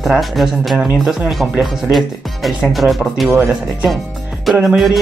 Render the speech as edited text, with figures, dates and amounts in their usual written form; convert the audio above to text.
Tras los entrenamientos en el Complejo Celeste, el centro deportivo de la selección, pero la mayoría